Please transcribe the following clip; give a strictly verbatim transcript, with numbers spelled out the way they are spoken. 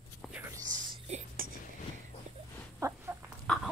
Sit.